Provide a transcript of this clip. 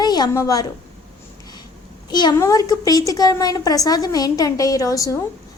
ఈ అమ్మవారు. ఈ అమ్మవారికి ప్రీతికరమైన ప్రసాదం ఏంటంటే ఈరోజు